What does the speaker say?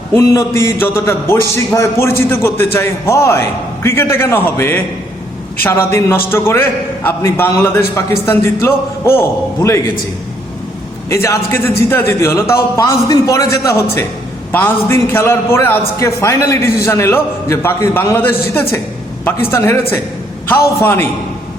উন্নতি, যতটা বৈশ্বিকভাবে পরিচিত করতে চাই হয়, ক্রিকেটে কেন হবে? সারাদিন নষ্ট করে আপনি বাংলাদেশ পাকিস্তান জিতলো, ও ভুলে গেছি। এই যে আজকে যে জিতাজিতি হলো, তাও 5 দিন পরে জেতা হচ্ছে। 5 দিন খেলার পরে আজকে ফাইনালি ডিসিশন এলো যে বাংলাদেশ জিতেছে, পাকিস্তান হেরেছে। How funny!